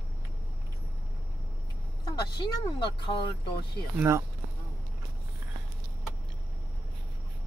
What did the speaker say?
なんかシナモンが香ると美味しいよ。な。